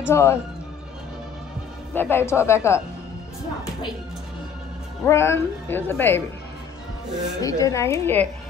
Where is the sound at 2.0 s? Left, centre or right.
Centre.